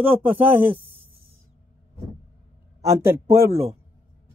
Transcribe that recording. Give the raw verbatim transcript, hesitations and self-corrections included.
Dos pasajes ante el pueblo.